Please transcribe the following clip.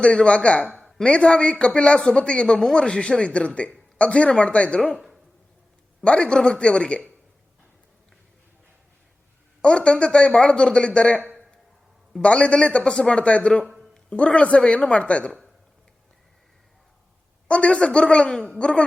ಇರುವಾಗ ಮೇಧಾವಿ, ಕಪಿಲ, ಸುಮತಿ ಎಂಬ ಮೂವರು ಶಿಷ್ಯರು ಇದ್ದರಂತೆ. ಅಧ್ಯಯನ ಮಾಡ್ತಾ ಇದ್ದರು. ಭಾರಿ ಗುರುಭಕ್ತಿ ಅವರಿಗೆ. ಅವರ ತಂದೆ ತಾಯಿ ಬಹಳ ದೂರದಲ್ಲಿದ್ದಾರೆ. ಬಾಲ್ಯದಲ್ಲೇ ತಪಸ್ಸು ಮಾಡ್ತಾ ಇದ್ರು, ಗುರುಗಳ ಸೇವೆಯನ್ನು ಮಾಡ್ತಾ ಇದ್ರು. ಒಂದು ದಿವಸ ಗುರುಗಳು.